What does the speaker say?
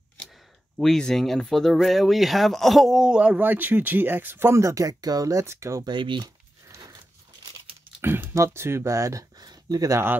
Weezing, and for the rare we have, oh, a Raichu GX from the get-go. Let's go, baby. Not too bad. Look at that.